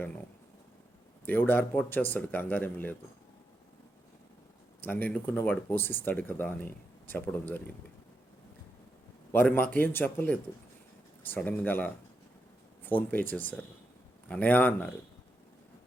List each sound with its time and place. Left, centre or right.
1.2 s speech: centre
4.8 s speech: centre
9.3 s speech: centre